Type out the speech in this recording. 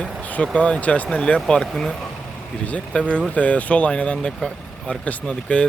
Sokağın içerisinde L parkını girecek. Tabii öbür sol aynadan da arkasına dikkat.